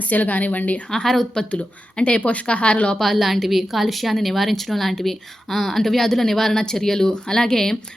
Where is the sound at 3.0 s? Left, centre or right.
Centre.